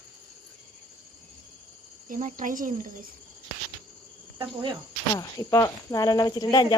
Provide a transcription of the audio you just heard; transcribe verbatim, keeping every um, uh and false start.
Try ചെയ്യുന്നുണ്ട് guys. ആ, ഇപ്പോൾ നാലെണ്ണം വെച്ചിട്ടുണ്ട്. അഞ്ചാം.